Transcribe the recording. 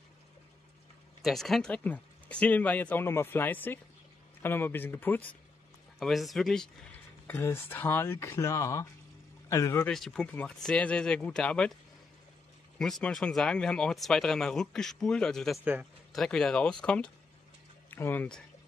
Da ist kein Dreck mehr. Xilin war jetzt auch nochmal fleißig, hat nochmal ein bisschen geputzt. Aber es ist wirklich kristallklar. Also wirklich, die Pumpe macht sehr, sehr, sehr gute Arbeit. Muss man schon sagen, wir haben auch zwei, dreimal rückgespult, also dass der Dreck wieder rauskommt. Und